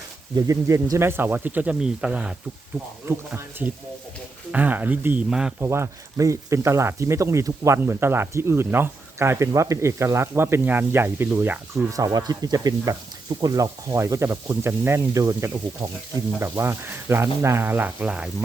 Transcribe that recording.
เดี๋ยวเย็นๆใช่ไหมเสาร์อาทิตย์ก็จะมีตลาดทุกทุกทุกอาทิตย์ อันนี้ดีมากเพราะว่าไม่เป็นตลาดที่ไม่ต้องมีทุกวันเหมือนตลาดที่อื่นเนาะกลายเป็นว่าเป็นเอกลักษณ์ว่าเป็นงานใหญ่ไปเลยอะคือเสาร์อาทิตย์นี่จะเป็นแบบทุกคนรอคอยก็จะแบบคนจะแน่นเดินกันโอ้โหของกินแบบว่าร้านนาหลากหลาย